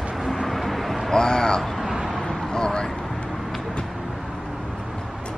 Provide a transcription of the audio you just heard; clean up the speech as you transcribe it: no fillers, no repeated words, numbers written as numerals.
Wow. All right.